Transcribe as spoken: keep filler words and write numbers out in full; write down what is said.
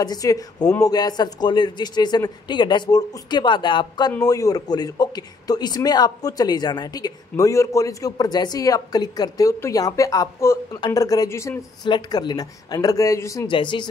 जैसे होम हो गया, search college, registration, ठीक है, डैशबोर्ड। उसके बाद है आपका know your college. Okay, तो इसमें आपको चले जाना है, ठीक है। Know your college के ऊपर जैसे ही आप क्लिक करते हो तो यहाँ पे आपको under graduation select कर लेना। अंडर ग्रेजुएशन जैसे ही।